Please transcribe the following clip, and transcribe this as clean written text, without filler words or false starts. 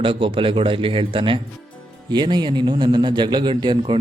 ಗೋಪಾಲೇಗೌಡ ಇಲ್ಲಿ ಹೇಳ್ತಾನೆ, ಏನಯ್ಯ ನೀನು ನನ್ನನ್ನು ಜಗಳ ಗಂಟೆ ಅನ್ಕೊಂಡು.